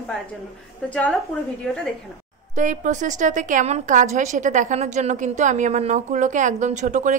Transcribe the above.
পাওয়ার জন্য। তো চলো পুরো ভিডিওটা দেখে নাও। তো এই প্রসেসটাতে কেমন কাজ হয় সেটা দেখানোর জন্য কিন্তু আমি আমার নখগুলোকে একদম ছোট করে